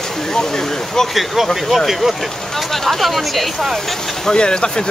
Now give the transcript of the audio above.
Rock it, rock it, rock it, rock it. I don't want to get soaked. Oh yeah, there's nothing to.